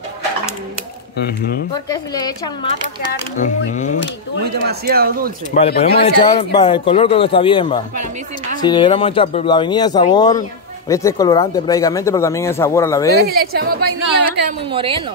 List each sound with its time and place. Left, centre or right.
1.1 s speech: left
1.9 s speech: centre
3.1 s speech: left
4.6 s a woman's voice: right
5.5 s speech: centre
13.1 s a woman's voice: right
14.7 s a woman's voice: centre